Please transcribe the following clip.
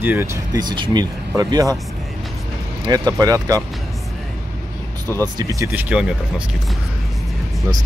9 тысяч миль пробега. Это порядка 125 тысяч километров навскидку.